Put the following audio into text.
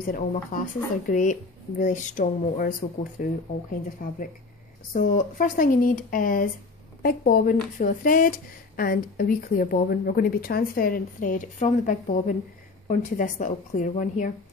In all my classes, they're great, really strong motors, will go through all kinds of fabric. So first thing you need is big bobbin full of thread and a wee clear bobbin. We're going to be transferring thread from the big bobbin onto this little clear one here.